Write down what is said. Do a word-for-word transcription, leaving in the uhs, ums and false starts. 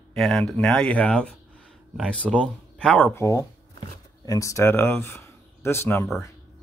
And now you have a nice little power pole instead of this number.